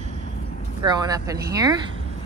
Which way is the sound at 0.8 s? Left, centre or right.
Centre.